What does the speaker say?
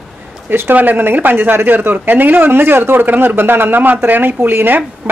ഇഷ്ടമല്ലെന്നുണ്ടെങ്കിൽ പഞ്ചസാര ചേർത്ത് കൊടുക്കും. എന്തെങ്കിലും ഒന്ന് ചേർത്ത് കൊടുക്കണം നിർബന്ധമാണ്. എന്നാൽ മാത്രമേ ഈ പുളീനെ